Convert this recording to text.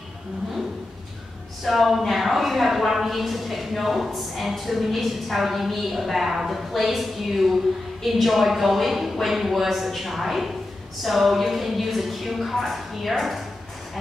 So now you have 1 minute to take notes and 2 minutes to tell me about the place you enjoy going when you was a child. So you can use a cue card here.